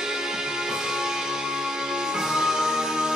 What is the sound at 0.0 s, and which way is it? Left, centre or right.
Music, centre.